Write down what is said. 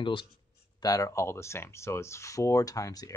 Angles that are all the same. So it's 4 times the